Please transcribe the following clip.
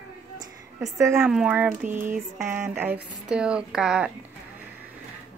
I still got more of these, and I've still got